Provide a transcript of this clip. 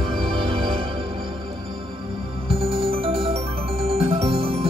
(no speech)